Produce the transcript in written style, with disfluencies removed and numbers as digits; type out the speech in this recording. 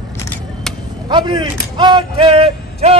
खबरी 8 6 6।